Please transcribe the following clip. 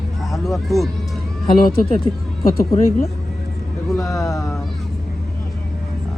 হালুয়া তুত। হালুয়া তো এতে কত করে এগুলো? এগুলা।